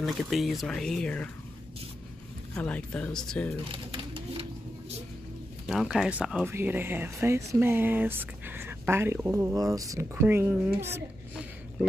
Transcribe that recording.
Look at these right here. I like those too. Okay, so over here they have face mask, body oils, and creams.